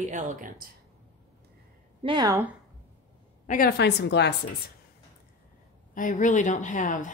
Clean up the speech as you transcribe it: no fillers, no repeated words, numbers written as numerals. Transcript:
Elegant. Now, I gotta find some glasses. I really don't have.